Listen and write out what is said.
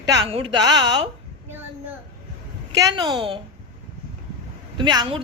একটা আঙুর দাও। কেন তুমি আঙুর?